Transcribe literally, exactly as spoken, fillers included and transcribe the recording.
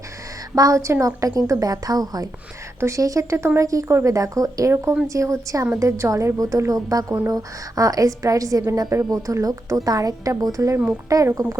বা হচ্ছে নখটা কিন্তু ব্যথাও হয়। তো সেই ক্ষেত্রে তোমরা কি করবে দেখো, এরকম যে হচ্ছে আমাদের জলের বোতল হোক বা কোনো স্প্রাইট সেভেন আপের বোতল হোক, তো তার একটা বোতলের মুখটা এরকম।